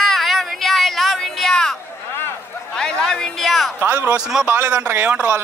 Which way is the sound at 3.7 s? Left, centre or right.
Right.